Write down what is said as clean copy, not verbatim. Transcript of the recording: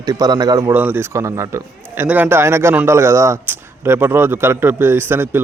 Tipper అన్నగాడు 300 తీసుకొని అన్నట్టు. ఎందుకంటే ఆయనకు కానీ ఉండాలి కదా, రేపటి రోజు కరెక్ట్ ఇస్తేనే.